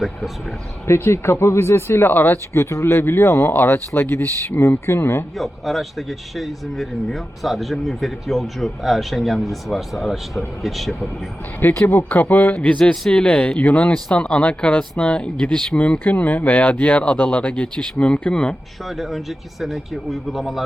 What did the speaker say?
Dakika sürüyor. Peki kapı vizesiyle araç götürülebiliyor mu? Araçla gidiş mümkün mü? Yok, araçla geçişe izin verilmiyor. Sadece münferit yolcu eğer Schengen vizesi varsa araçla geçiş yapabiliyor. Peki bu kapı vizesiyle Yunanistan anakarasına gidiş mümkün mü? Veya diğer adalara geçiş mümkün mü? Şöyle, önceki seneki uygulamalar